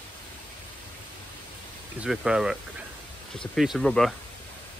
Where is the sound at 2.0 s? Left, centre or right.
Centre.